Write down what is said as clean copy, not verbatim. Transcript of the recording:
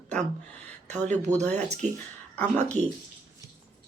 তাহলে বোধহয় আজকে আমাকে।